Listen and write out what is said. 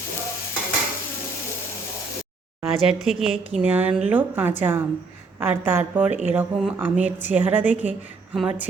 বাজার থেকে কিনে আনলো কাঁচা আম, আর তারপর এরকম আমের চেহারা দেখে আমার।